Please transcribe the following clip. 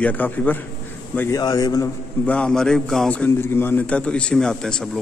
गया काफ़ी बार। बाकी आगे मतलब हमारे गांव के मंदिर की मान्यता है तो इसी में आते हैं सब लोग।